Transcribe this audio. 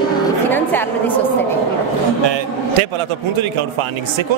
Finanziarlo e di sostenerlo. Te hai parlato appunto di crowdfunding, secondo